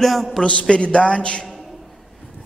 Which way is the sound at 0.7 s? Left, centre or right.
Left.